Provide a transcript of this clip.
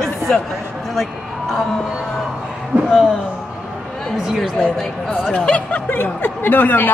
So they're like, oh. It was years later, but still. Yeah. No, no,